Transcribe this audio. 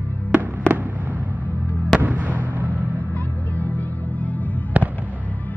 (no speech)